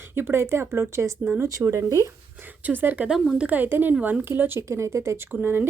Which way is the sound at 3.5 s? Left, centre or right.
Right.